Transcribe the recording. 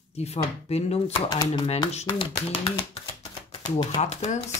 Die Verbindung zu einem Menschen, die du hattest.